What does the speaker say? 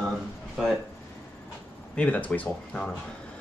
But maybe that's wasteful. I don't know.